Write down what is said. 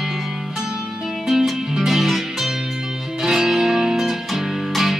(no speech)